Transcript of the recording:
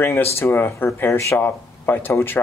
Bring this to a repair shop by tow truck.